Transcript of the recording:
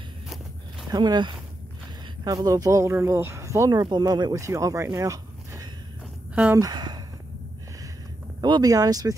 I'm gonna have a little vulnerable moment with you all right now. I will be honest with